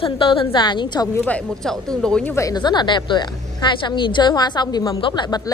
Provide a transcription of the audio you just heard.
Thân tơ thân già nhưng trồng như vậy, một chậu tương đối như vậy là rất là đẹp rồi ạ. 200.000 chơi hoa xong thì mầm gốc lại bật lên.